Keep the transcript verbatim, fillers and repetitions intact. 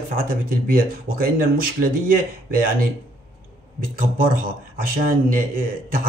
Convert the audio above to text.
في عتبة البيت، وكأن المشكلة دي يعني بتكبرها عشان.